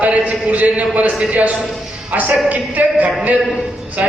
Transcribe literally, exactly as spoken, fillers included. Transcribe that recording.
साताऱ्याची पूरजन्य परिस्थिती असो, अशा कित्येक घटनेत. साहेब.